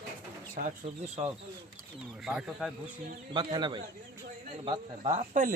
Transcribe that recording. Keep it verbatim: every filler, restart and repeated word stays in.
শাক সবজি সব, ভাত খায়, ভুসি। ভাত খায় না ভাই? ভাত খায়, ভাত পাইলে।